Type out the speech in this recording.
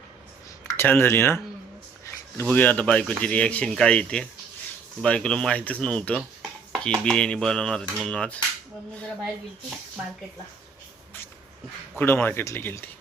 छान झाली ना? बघूया आता बायकोची रिॲक्शन काय येते. बायकोला माहीतच नव्हतं की बिर्याणी बनवणार आहेत म्हणून आज. मम्मी जरा बाहेर गेली मार्केटला. कुठं मार्केटला गेली?